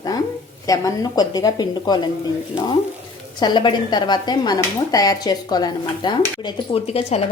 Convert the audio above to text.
లెమన్ను కొద్దిగా పిండుకోవాలండి. దీంట్లో చల్లబడిన తర్వాతే మనము తయారు చేసుకోవాలన్నమాట. ఇప్పుడైతే పూర్తిగా.